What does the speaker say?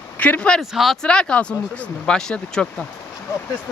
Kırparız, hatıra kalsın bu kısmı. Başladık çoktan. Şimdi abdest.